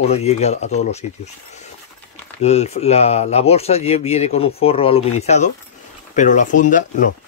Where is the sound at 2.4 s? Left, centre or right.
Centre.